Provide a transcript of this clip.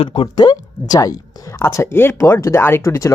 করতে যাই। আচ্ছা, এরপর যদি আরেকটু নিচে।